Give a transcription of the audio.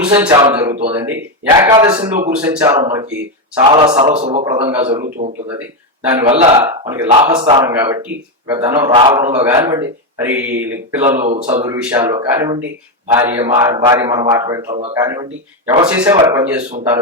గురు సంచారం జరుగుతుందండి. ఏకాదశంలో గురు సంచారం మనకి చాలా సర్వశుభప్రదంగా జరుగుతూ ఉంటుంది. దానివల్ల మనకి లాభస్థానం కాబట్టి ధనం రావడంలో కానివ్వండి, మరి పిల్లలు చదువుల విషయాల్లో కానివ్వండి, భార్య మన మాట వినటంలో కానివ్వండి, ఎవరు చేసే వారు పనిచేస్తుంటారు.